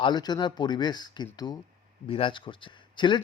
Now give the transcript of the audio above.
আলোচনার পরিবেশ কিন্তু বিরাজ করছে। ছেলেটি।